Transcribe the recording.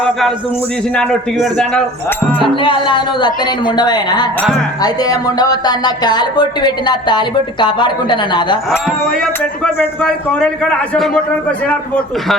కాలు దుమ్ము తీసి నా నొట్టికి పెడతాను. అట్లే కాదు నాద, నువ్వు అత్త నేను ముండవైనా అయితే ముండవత్త అన్న కాలిబొట్టు పెట్టి నా తాలిబొట్టు కాపాడుకుంటానా నాదా? అయ్యో పెట్టుకో పెట్టుకో, కొమరేలి కాడ ఆశీర్వాదం పొట్టు, శనార్థి పొట్టు.